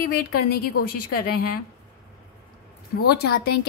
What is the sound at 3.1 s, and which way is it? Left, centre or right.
Speech, left.